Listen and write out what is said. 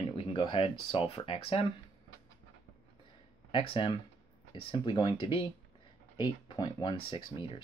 And we can go ahead and solve for XM. XM is simply going to be 8.16 meters.